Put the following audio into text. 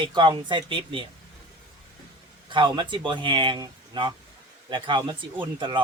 กล่องใส่ติ๊บนี่ ข้าวมันสิบ่แห้งเนาะ และข้าวมันสิอุ่นตลอด